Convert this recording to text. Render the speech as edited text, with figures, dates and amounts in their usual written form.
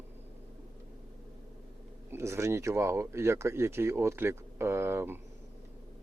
Зверніть увагу, який отклик.